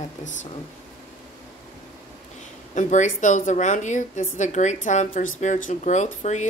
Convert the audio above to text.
At this time. Embrace those around you. This is a great time for spiritual growth for you.